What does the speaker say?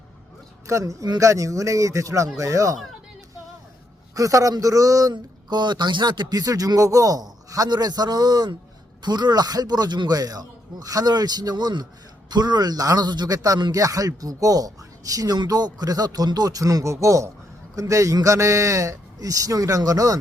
그러니까 인간이 은행이 대출한 거예요. 그 사람들은 그 당신한테 빚을 준 거고 하늘에서는 부를 할부로 준 거예요. 하늘 신용은 부를 나눠서 주겠다는 게 할부고 신용도 그래서 돈도 주는 거고. 근데 인간의 이 신용이란 거는.